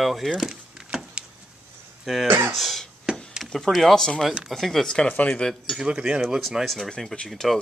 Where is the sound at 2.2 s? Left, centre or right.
Right.